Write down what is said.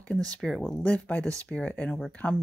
In the Spirit, we'll live by the Spirit and overcome.